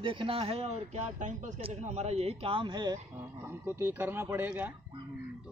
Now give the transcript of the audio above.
देखना है और क्या टाइम पास क्या देखना, हमारा यही काम है, तो हमको तो ये करना पड़ेगा। तो।